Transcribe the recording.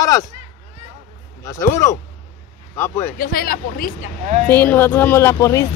¿Estás seguro? Ah, pues. Yo soy la porrista. Sí, nosotros somos la porrista.